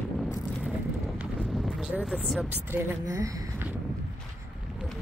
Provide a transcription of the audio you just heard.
Неужели тут все обстрелянное?